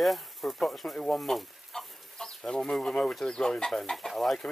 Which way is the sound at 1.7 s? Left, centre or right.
Centre.